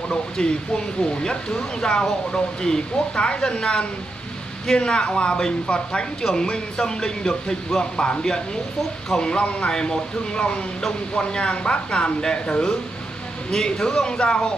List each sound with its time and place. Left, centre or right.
0.1 s a man's voice: left
14.1 s speech: left